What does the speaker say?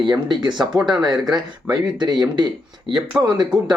எம்டிக்கு சப்போர்ட்டாக நான் இருக்கிறேன். மைவி3 எம்டி எப்போ வந்து கூப்பிட்டாலும்.